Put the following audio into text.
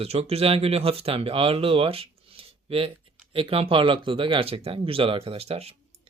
Çok güzel geliyor. Hafiften bir ağırlığı var. Ve ekran parlaklığı da gerçekten güzel arkadaşlar.